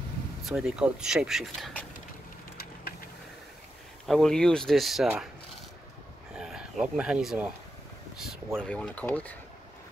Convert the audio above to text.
That's why they call it shapeshift. I will use this lock mechanism, or whatever you want to call it.